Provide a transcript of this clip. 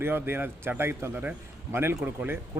ಕುಡಿಯೋದು ಏನಾದ್ರು ಚಟ ಇತ್ತು ಅಂದರೆ ಮನೇಲಿ ಕುಡ್ಕೊಳ್ಳಿ.